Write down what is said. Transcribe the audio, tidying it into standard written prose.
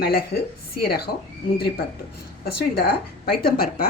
மிளகு, சீரகம், முந்திரி பருப்பு. ஃபஸ்ட்டு இந்த பைத்தம்பருப்பை